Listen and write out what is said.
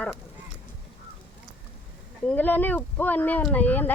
ఇందులోనే ఉప్పు అన్నీ ఉన్నాయి.